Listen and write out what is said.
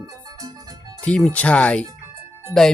ทีมชายได้